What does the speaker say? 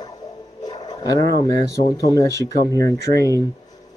I don't know, man. Someone told me I should come here and train.